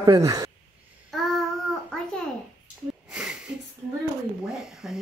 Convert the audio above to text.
Happen. Oh, okay. It's literally wet, honey.